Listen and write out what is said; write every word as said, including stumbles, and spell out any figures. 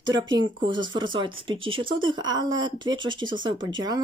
Drapinku ze Sforza to jest pięćdziesiąt złotych, ale dwie części zostały podzielone.